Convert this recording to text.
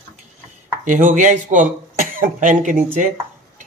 ये हो गया, इसको अब फैन के नीचे।